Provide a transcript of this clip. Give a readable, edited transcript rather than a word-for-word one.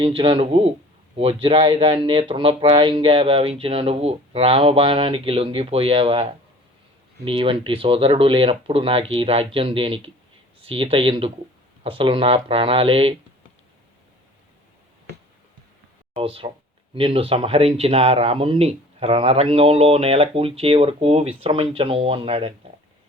నువ్వు, వజ్రాయుధాన్నే తృణప్రాయంగా భావించిన నువ్వు రామబాణానికి లొంగిపోయావా? నీ వంటి సోదరుడు లేనప్పుడు నాకు ఈ రాజ్యం దేనికి? సీత ఎందుకు? అసలు నా ప్రాణాలే అవసరం. నిన్ను సంహరించిన ఆ రాముణ్ణి రణరంగంలో నేలకూల్చే వరకు విశ్రమించను అన్నాడంట.